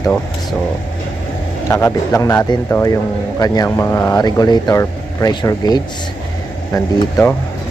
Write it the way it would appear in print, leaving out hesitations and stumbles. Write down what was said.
To. So kakabit lang natin to, yung kanyang mga regulator pressure gauge nandito.